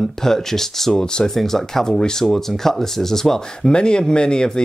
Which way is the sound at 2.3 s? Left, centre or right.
Centre.